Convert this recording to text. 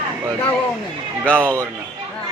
गावावरून. गावावरनं.